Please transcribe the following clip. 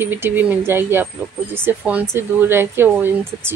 Activity भी मिल जाएगी आप लोग को, जिससे फ़ोन से दूर रह के वो इन सब।